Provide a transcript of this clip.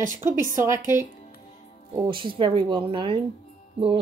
Now, she could be psychic, or she's very well known. We're